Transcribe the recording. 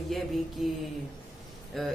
ये भी कि।